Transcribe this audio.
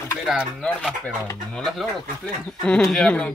Cumplir las normas, pero no las logro cumplir. Quisiera preguntar.